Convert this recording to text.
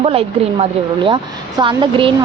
Light green மாதிரி வரும் இல்லையா? ஸோ அந்த க்ரீன்.